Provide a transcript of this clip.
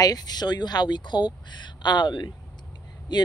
Show you how we cope.